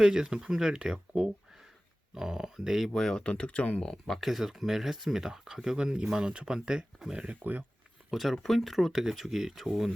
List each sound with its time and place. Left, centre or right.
0.0 s speech: centre
2.9 s speech: centre
4.2 s speech: centre
8.1 s speech: centre